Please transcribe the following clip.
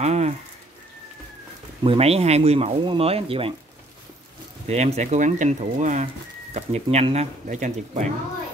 Mười mấy 20 mẫu mới anh chị bạn. Thì em sẽ cố gắng tranh thủ cập nhật nhanh đó để cho anh chị các bạn.